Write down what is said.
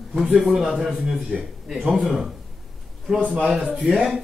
분수의 꼴로 나타낼 수 있는 수지. 네. 정수는 플러스 마이너스 뒤에.